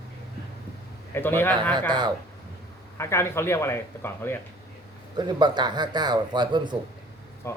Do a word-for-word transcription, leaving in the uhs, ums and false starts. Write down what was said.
ไอ้ตัวนี้ก็ห้าเก้า ห้าเก้านี่เขาเรียกว่าอะไรแต่ก่อนเขาเรียก ก็คือบางกะห้าเก้าซอยเพิ่มสุข